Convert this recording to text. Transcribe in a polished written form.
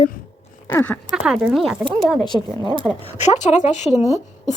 Aha, apardığını yazdıq. İndi o bir şey cümləyə baxırıq. Uşaq çərəz və şirini.